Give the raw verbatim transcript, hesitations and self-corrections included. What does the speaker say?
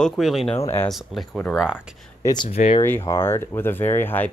Colloquially known as liquid rock. It's very hard with a very high